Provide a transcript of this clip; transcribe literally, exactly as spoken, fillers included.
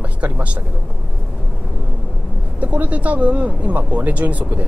今光りましたけど。うん、で、これで多分、今こうね、じゅうに速で。